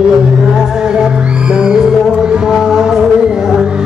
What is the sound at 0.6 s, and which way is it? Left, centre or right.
Music, centre.